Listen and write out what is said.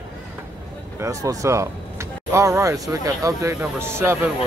That's what's up. All right, so we got update number 7. We're